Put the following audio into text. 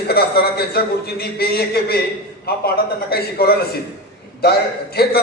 शिकत असताना त्यांच्या गुरुजींनी बे एके बे हा पाढा त्यांना काही शिकवला नसेल. थेट.